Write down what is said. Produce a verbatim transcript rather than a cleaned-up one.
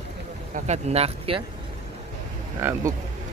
Faqat naqdga. Bu.